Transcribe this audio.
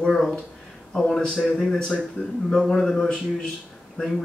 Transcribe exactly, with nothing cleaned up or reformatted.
World. I want to say I think that's like the, one of the most used languages.